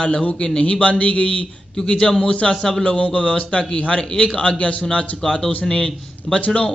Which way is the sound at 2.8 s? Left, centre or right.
Left.